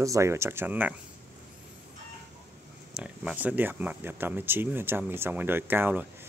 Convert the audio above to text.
Rất dày và chắc chắn nặng. Đấy, mặt rất đẹp, mặt đẹp 89%, mình dòng ngoài đời cao rồi.